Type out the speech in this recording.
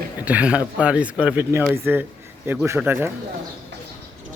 এটা per square feet নেওয়া হয়েছে 2100 টাকা।